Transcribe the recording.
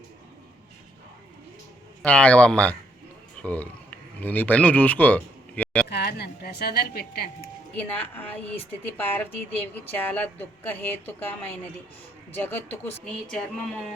ఆగవమ్మా. So నువ్వు నీ పని నువ్వు చూసుకో. కాదు, నన్ను ప్రసాదాలు పెట్టాను. ఈ స్థితి పార్వతీదేవికి చాలా దుఃఖహేతుకమైనది. జగత్తుకు నీ చర్మము.